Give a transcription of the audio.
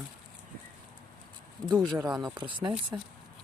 Дуже рано проснеться.